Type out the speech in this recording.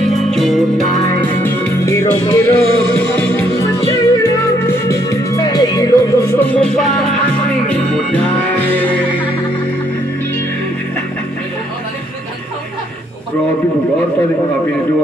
Jutay, irog-irog, irog, irog, gusto mo ba aking buday? Grabe, bugata ni mga apelyido.